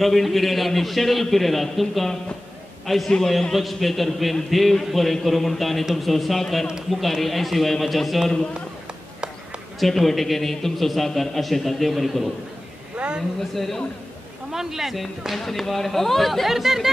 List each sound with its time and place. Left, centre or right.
0.0 s a man's voice: centre
9.8 s a man's voice: centre
12.9 s a sound: right
13.4 s speech: centre
14.5 s speech: centre
15.3 s speech: centre
16.4 s speech: centre